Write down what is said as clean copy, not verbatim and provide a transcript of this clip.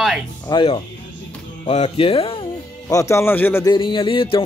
Aí, ó. Olha, aqui é... Ó, tem uma geladeirinha ali, tem um